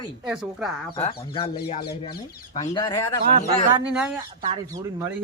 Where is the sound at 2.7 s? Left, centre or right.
Centre.